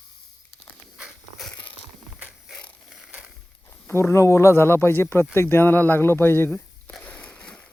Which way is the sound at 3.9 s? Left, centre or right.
Left.